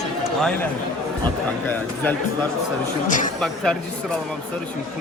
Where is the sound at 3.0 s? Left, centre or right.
Left.